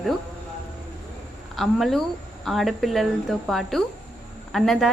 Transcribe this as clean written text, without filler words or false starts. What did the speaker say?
అమ్మలు ఆడపిల్లలతో పాటు అన్నదాత.